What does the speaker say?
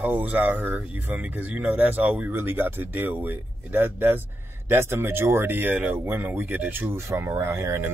Hoes out here, you feel me? Because you know that's all we really got to deal with. That's the majority of the women we get to choose from around here in the